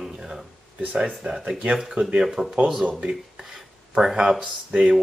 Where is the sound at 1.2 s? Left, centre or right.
Right.